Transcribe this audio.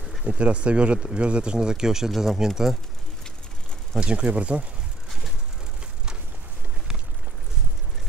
I teraz sobie wiozę też na takie osiedle zamknięte. No, dziękuję bardzo.